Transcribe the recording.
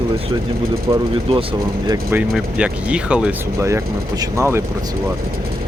Сьогодні буде пару відосів вам, якби ми як їхали сюди, як ми починали працювати.